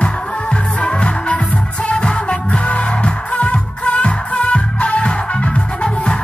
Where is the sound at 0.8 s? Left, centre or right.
Left.